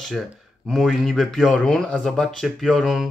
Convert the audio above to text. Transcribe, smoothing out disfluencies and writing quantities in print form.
Mój niby piorun, a zobaczcie piorun.